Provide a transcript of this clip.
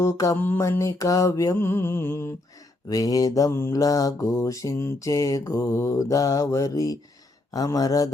కమ్మని కావ్యం, వేదంలా ఘోషించే గోదావరి. అమర.